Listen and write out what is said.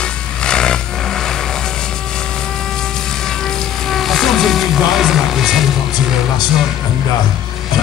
I was talking to you guys about this helicopter last night, and.